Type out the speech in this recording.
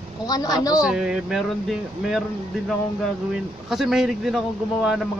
Kung ano-ano. Tapos eh, meron din akong gagawin. Kasi mahilig din akong gumawa ng mga